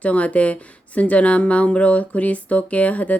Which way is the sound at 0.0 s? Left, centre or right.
Left.